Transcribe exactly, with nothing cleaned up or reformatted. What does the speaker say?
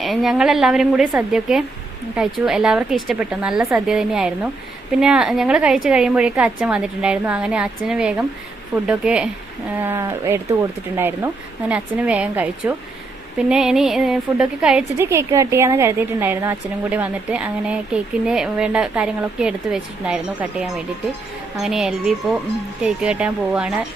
ഞങ്ങളെല്ലാവരും കൂടി സദ്യയൊക്കെ കഴിച്ചു. എല്ലാവർക്കും ഇഷ്ടപ്പെട്ടു. നല്ല സദ്യ തന്നെയായിരുന്നു. പിന്നെ ഞങ്ങൾ കഴിച്ച് കഴിയുമ്പോഴേക്കും അച്ഛൻ വന്നിട്ടുണ്ടായിരുന്നു. അങ്ങനെ അച്ഛന് വേഗം ഫുഡൊക്കെ എടുത്തു കൊടുത്തിട്ടുണ്ടായിരുന്നു. അങ്ങനെ അച്ഛനും വേഗം കഴിച്ചു. പിന്നെ ഇനി ഫുഡൊക്കെ കഴിച്ചിട്ട് കേക്ക് കട്ട് ചെയ്യാമെന്ന് കരുതിയിട്ടുണ്ടായിരുന്നു. അച്ഛനും കൂടി വന്നിട്ട് അങ്ങനെ കേക്കിന്റെ വേണ്ട കാര്യങ്ങളൊക്കെ എടുത്ത് വെച്ചിട്ടുണ്ടായിരുന്നു കട്ട് ചെയ്യാൻ വേണ്ടിയിട്ട്. അങ്ങനെ എൽ വി ഇപ്പോൾ കേക്ക് കെട്ടാൻ പോവുകയാണ്.